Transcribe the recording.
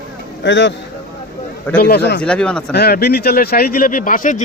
এই ধর। ওটা কি জিলাপি বানাচ্ছে? হ্যাঁ, বিনি চালের শাহি জিলাপি, বাঁশের।